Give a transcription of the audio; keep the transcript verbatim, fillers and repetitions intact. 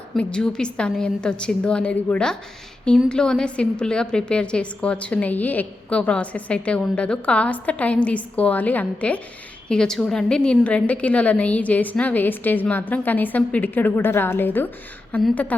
మీకు చూపిస్తాను ఎంత వచ్చిందో అనేది కూడా. ఇంట్లోనే సింపుల్గా ప్రిపేర్ చేసుకోవచ్చు నెయ్యి, ఎక్కువ ప్రాసెస్ అయితే ఉండదు, కాస్త టైం తీసుకోవాలి అంతే. ఇక చూడండి, నేను రెండు కిలోల నెయ్యి చేసిన వేస్టేజ్ మాత్రం కనీసం పిడికెడు కూడా రాలేదు, అంత.